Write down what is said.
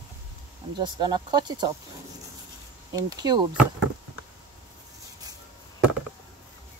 I'm just gonna cut it up in cubes.